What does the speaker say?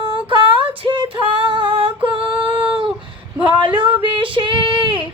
কাছে থাকো, ভালোবেসে।